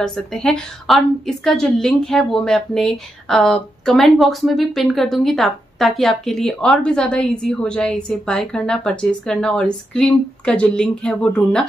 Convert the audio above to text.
कर सकते हैं। और इसका जो लिंक है वो मैं अपने कमेंट बॉक्स में भी पिन कर दूंगी ताकि आपके लिए और भी ज़्यादा इजी हो जाए इसे बाय करना, परचेज करना और इस क्रीम का जो लिंक है वो ढूंढना।